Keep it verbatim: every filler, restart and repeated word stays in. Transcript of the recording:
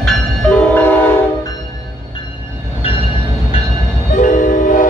(no speech)